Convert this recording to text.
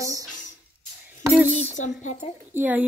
You need some pepper? Yeah.